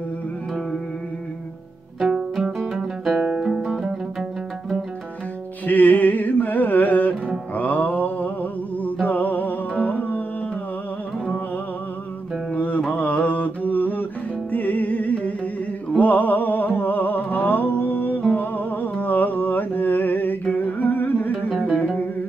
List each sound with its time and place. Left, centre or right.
2.0 s music: centre
3.2 s guitar: centre
5.7 s music: left
7.5 s mantra: left
9.0 s music: left
12.5 s music: left
12.8 s mantra: left
14.5 s music: left
21.5 s music: right